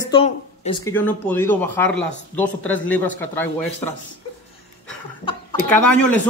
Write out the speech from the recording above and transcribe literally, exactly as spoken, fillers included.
Esto es que yo no he podido bajar las dos o tres libras que traigo extras. Y cada año le